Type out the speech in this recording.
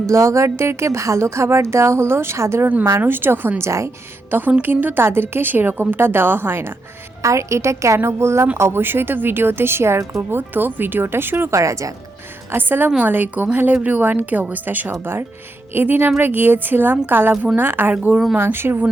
ব্লগারদেরকে ভালো খাবার দেওয়া হলো, সাধারণ মানুষ যখন যায় তখন কিন্তু তাদেরকে সেরকমটা দেওয়া হয় না। আর এটা কেন বললাম অবশ্যই তো ভিডিওতে শেয়ার করব, তো ভিডিওটা শুরু করা যাক। আসসালামু আলাইকুম, হ্যালো এভরিওয়ান, কি অবস্থা সবার? এদিন আমরা গিয়েছিলাম কালাভুনা আর গরুর মাংসের ভুনা।